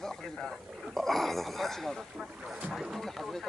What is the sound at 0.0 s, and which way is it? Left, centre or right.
Speech, centre.